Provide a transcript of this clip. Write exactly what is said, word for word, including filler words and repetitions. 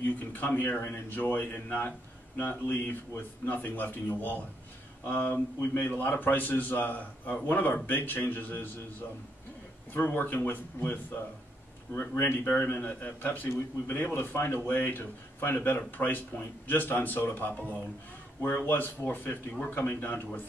You can come here and enjoy and not, not leave with nothing left in your wallet. Um, we've made a lot of prices. Uh, uh, one of our big changes is, is um, through working with, with uh, R- Randy Berryman at, at Pepsi, we, we've been able to find a way to find a better price point just on soda pop alone. Where it was four fifty, we're coming down to a